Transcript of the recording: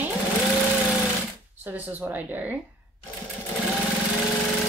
So this is what I do.